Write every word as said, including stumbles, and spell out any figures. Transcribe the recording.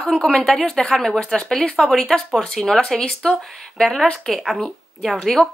En comentarios dejadme vuestras pelis favoritas por si no las he visto, verlas, que a mí ya os digo.